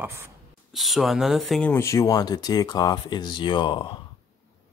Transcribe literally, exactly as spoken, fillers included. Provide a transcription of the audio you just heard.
So another thing in which you want to take off is your